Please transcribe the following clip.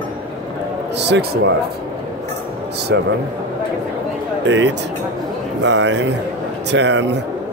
6 left. 7, 8, 9, 10.